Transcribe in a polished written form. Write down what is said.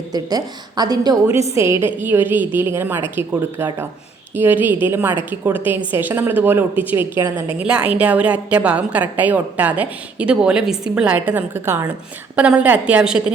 എടുത്തിട്ട് അതിന്റെ ഒരു സൈഡ് ഈ ഒരു രീതിയിൽ ഇങ്ങനെ മടക്കി കൊടുക്കുക കേട്ടോ. ഈ ഒരു രീതിയിൽ മടക്കി കൊടുത്തതിന് ശേഷം നമ്മളിതുപോലെ ഒട്ടിച്ച് വെക്കുകയാണെന്നുണ്ടെങ്കിൽ അതിന്റെ ആ ഒരു അറ്റഭാഗം കറക്റ്റായി ഒട്ടാതെ ഇതുപോലെ വിസിബിളായിട്ട് നമുക്ക് കാണും. അപ്പോൾ നമ്മളുടെ അത്യാവശ്യത്തിന്.